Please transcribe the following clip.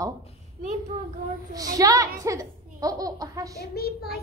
Meatball goes to Shot to the... Oh, hush. The meatball.